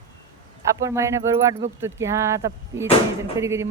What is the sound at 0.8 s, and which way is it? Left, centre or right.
Speech, centre.